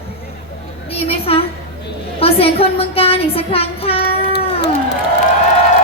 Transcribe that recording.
ดีไหมคะ ขอเสียงคนเมืองกาญอีกสักครั้งค่ะ